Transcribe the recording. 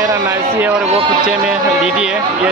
मेरा नाइसी है और वो पीछे में दीदी है। ये।